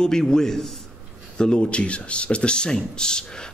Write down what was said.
Will be with the Lord Jesus as the saints.